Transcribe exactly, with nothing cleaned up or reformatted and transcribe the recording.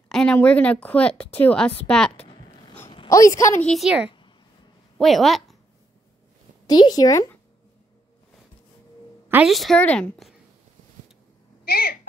And then we're gonna clip to us back. Oh, he's coming. He's here. Wait, what? Do you hear him? I just heard him.